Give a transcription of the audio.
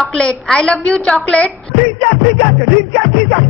Chocolate, I love you chocolate.